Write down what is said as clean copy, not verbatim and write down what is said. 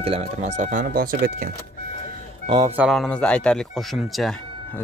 Kilometr masofani bosib o'tgan. Hop, salonimizda aytarli qo'shimcha.